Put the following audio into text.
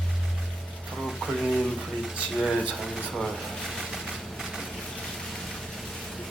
브루클린 브릿지의 전설.